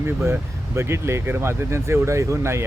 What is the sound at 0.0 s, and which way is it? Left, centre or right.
Speech, right.